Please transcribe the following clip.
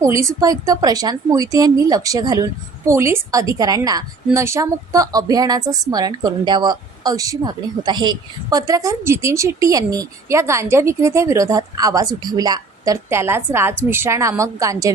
Police उपायुक्त प्रशांत मोहिते यांनी लक्ष घालून पोलीस अधिकाऱ्यांना नशामुक्त अभियानाचं स्मरण करून द्यावं, अशी मागणी होत आहे. पत्रकार जितीन शेट्टी यांनी या गांजा विक्रेत्याविरोधात आवाज उठविला तर त्यालाच राज मिश्रा नामक गांजा.